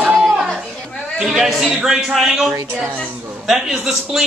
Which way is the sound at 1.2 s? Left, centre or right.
Centre.